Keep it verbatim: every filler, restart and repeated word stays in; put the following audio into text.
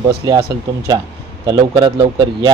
बसले असेल तुमच्या, तर लवकरात लवकर या.